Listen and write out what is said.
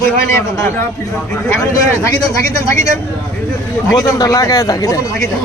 বোতলটা লাগায় ঝাঁকি দেন।